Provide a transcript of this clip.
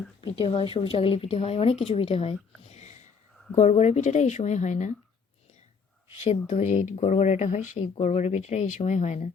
পিঠে হয়, সরু চাকলি পিঠে হয়, অনেক কিছু পিঠে হয়। গড়গড়ে পিঠেটা এই সময় হয় না, সেদ্ধ যেই গড়গড়াটা হয় সেই গড়গড়ে পিঠেটা এই সময় হয় না।